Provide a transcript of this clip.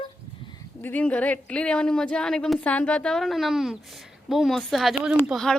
દીદીને ઘરે એટલી રહેવાની મજા આવે ને, એકદમ શાંત વાતાવરણ અને આમ બહુ મસ્ત આજુબાજુ પહાડ.